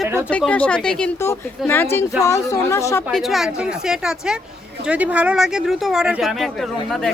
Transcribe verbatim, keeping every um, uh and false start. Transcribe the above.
প্রত্যেকটার সাথে কিন্তু ম্যাচিং ফলস, ওড়না সবকিছু একদম সেট আছে। যদি ভালো লাগে দ্রুত অর্ডার করতে হবে। রন্না।